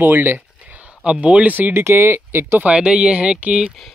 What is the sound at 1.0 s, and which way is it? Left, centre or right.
Speech, right.